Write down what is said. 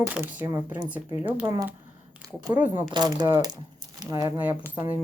Всі ми, в принципі, любимо. Кукурузну, правда, наверное, я просто не